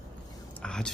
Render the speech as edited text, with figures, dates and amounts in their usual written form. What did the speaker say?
아주.